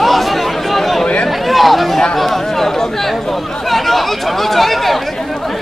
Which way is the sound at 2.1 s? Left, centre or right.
Centre.